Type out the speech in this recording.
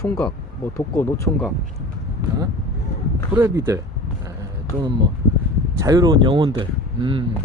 총각, 뭐 독거 노총각, 어? 호래비들, 또는 뭐 자유로운 영혼들.